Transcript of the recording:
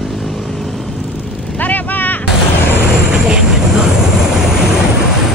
Bentar ya, Pak. Ada yang.